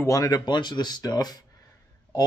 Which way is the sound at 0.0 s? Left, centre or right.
Left.